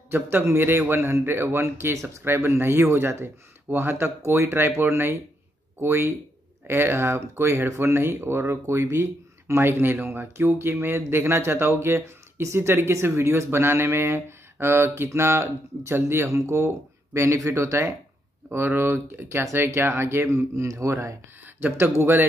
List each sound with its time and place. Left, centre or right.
0.1 s speech: right
18.5 s speech: right
21.5 s speech: right